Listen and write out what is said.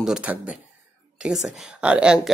থাকবে, ঠিক আছে। আর।